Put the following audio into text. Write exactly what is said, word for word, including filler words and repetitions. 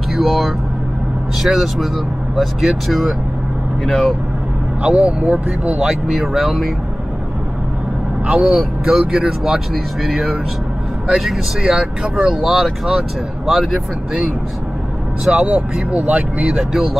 You are. Share this with them. Let's get to it. You know, I want more people like me around me. I want go-getters watching these videos. As you can see, I cover a lot of content, a lot of different things. So I want people like me that do a lot.